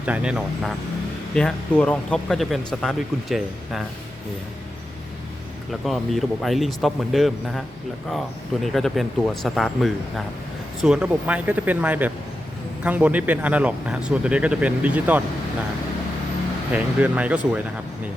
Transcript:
ใจแน่นอนนะครับนี่ฮะตัวรองท็อปก็จะเป็นสตาร์ทด้วยกุญแจนะฮะนี่ฮะ แล้วก็มีระบบ idling stop เหมือนเดิมนะฮะแล้วก็ตัวนี้ก็จะเป็นตัวสตาร์ทมือนะครับส่วนระบบไมค์ก็จะเป็นไมค์แบบ ข้างบนนี่เป็นอนาล็อกนะฮะส่วนตัวนี้ก็จะเป็นดิจิตอลนะฮะ แผงเรือนไมค์ก็สวยนะครับนี่